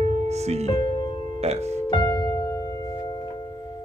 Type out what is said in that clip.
C, F.